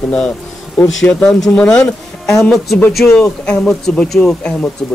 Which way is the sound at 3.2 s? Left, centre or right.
Left.